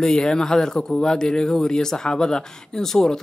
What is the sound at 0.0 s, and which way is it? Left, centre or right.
Speech, centre.